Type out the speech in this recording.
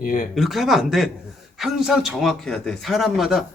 예. 이렇게 하면 안 돼. 항상 정확해야 돼. 사람마다.